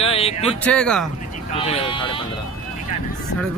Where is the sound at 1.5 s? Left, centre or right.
Centre.